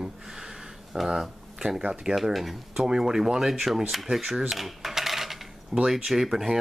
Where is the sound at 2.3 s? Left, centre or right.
Centre.